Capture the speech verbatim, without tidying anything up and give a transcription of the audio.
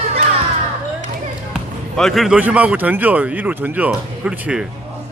아, 그래, 노심하고 던져. 이로 던져. 그렇지.